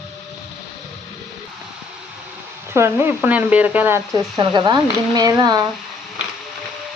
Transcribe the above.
చూడండి, ఇప్పుడు నేను బీరకాయలు యాడ్ చేస్తాను కదా, దీని మీద.